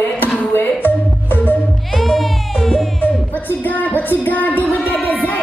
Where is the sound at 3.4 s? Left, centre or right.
Left.